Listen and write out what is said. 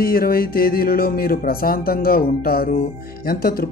20 తేదీలలో మీరు ప్రశాంతంగా ఉంటారు. ఎంత